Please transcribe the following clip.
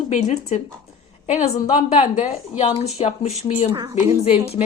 Belirtin. En azından ben de yanlış yapmış mıyım? Benim zevkime